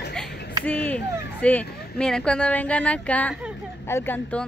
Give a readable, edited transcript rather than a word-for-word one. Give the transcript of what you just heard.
Sí, sí. Miren, cuando vengan acá al cantón.